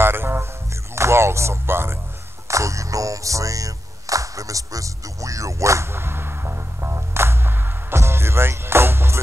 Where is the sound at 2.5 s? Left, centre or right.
Right.